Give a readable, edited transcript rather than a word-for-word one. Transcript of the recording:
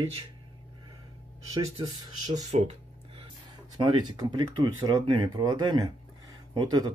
H6600. Смотрите, комплектуются родными проводами. Вот этот.